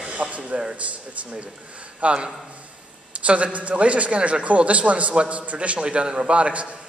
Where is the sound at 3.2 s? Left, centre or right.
Right.